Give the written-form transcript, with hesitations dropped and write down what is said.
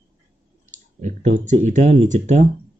একটা হচ্ছে এটা নিচেরটা।